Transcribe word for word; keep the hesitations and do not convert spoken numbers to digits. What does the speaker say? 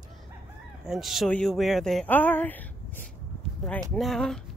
And show you where they are right now.